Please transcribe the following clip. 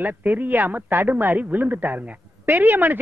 தெரியாம தடுமாறி விழுந்துட்டாருங்க. பெரிய மனுஷன்.